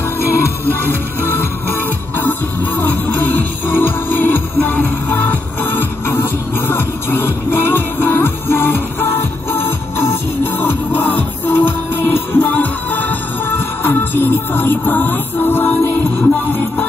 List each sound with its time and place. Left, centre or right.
0.2 s music: left